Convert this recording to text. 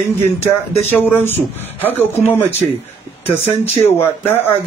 Danginta da shauransu. Haka kuma mace ta san cewa ɗa'a.